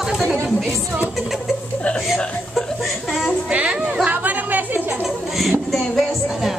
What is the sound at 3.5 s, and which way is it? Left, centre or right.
Speech, right.